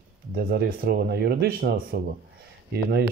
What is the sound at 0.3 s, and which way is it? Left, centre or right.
Speech, right.